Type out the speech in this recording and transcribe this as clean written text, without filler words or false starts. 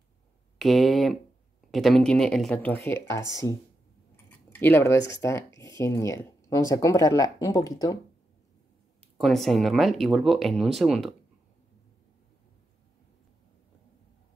Que también tiene el tatuaje así. Y la verdad es que está genial. Vamos a compararla un poquito con el slime normal y vuelvo en un segundo.